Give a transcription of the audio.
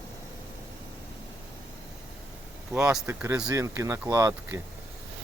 Пластик, резинки, накладки.